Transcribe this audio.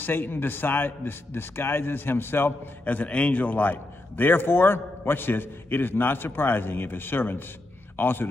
Satan disguises himself as an angel of light. Therefore, watch this, it is not surprising if his servants also